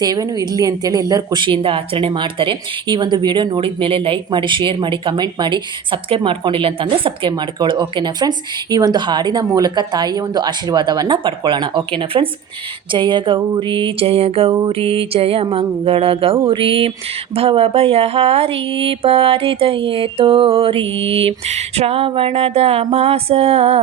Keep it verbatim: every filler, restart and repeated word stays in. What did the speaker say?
ಸೇವೆನೂ ಇರಲಿ ಅಂತೇಳಿ ಎಲ್ಲರೂ ಖುಷಿಯಿಂದ ಆಚರಣೆ ಮಾಡ್ತಾರೆ. ಈ ಒಂದು ವಿಡಿಯೋ ನೋಡಿದ ಮೇಲೆ ಲೈಕ್ ಮಾಡಿ, ಶೇರ್ ಮಾಡಿ, ಕಮೆಂಟ್ ಮಾಡಿ. ಸಬ್ಸ್ಕ್ರೈಬ್ ಮಾಡ್ಕೊಂಡಿಲ್ಲ ಅಂತಂದರೆ ಸಬ್ಸ್ಕ್ರೈಬ್ ಮಾಡ್ಕೊಳ್ಳಿ, ಓಕೆನಾ ಫ್ರೆಂಡ್ಸ್? ಈ ಒಂದು ಹಾಡಿನ ಮೂಲಕ ತಾಯಿಯ ಒಂದು ಆಶೀರ್ವಾದವನ್ನು ಪಡ್ಕೊಳ್ಳೋಣ, ಓಕೆನಾ ಫ್ರೆಂಡ್ಸ್? ಜಯ ಗೌರಿ ಜಯ ಗೌರಿ ಜಯ ಮಂಗಳ ಗೌರಿ, ಭವಭಯಹಾರಿ ಪಾರಿದಯೆ ತೋರಿ, ಶ್ರಾವಣದ ಮಾಸ.